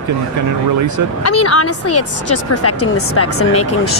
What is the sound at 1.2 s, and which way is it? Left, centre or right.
Speech, left.